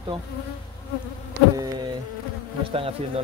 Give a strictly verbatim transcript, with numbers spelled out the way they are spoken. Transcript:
Eh, no están haciendo.